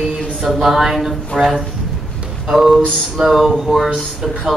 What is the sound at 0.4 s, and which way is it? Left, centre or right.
Speech, centre.